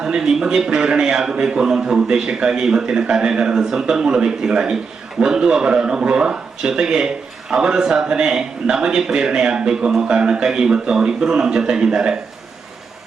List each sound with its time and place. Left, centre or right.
0.0 s a man's voice: centre